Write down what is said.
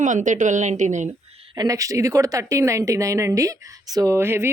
అంతే, 1299. And next ఇది కూడా 1399 అండి. So heavy.